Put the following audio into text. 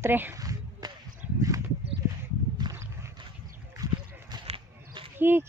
ये।